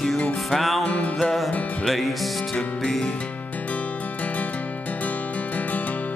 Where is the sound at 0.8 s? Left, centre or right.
Left.